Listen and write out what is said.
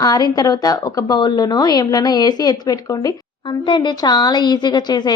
ఆరిన తర్వాత ఒక బౌల్లోనో ఏంలోనో వేసి ఎత్తి పెట్టుకోండి. అంతే అండి, చాలా ఈజీగా చేసే.